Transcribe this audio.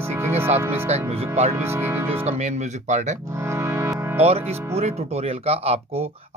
सीखेंगे, साथ में इसका एक म्यूजिक पार्ट भी सीखेंगे जो इसका main music part है। और इस पूरे ट्यूटोरियल का आपको